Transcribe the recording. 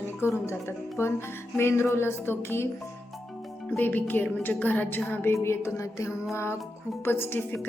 करून जातात. पण मेन रोल असतो की बेबी केअर, म्हणजे घरात जेव्हा बेबी येतो ना तेव्हा खूपच डिफिकल्ट.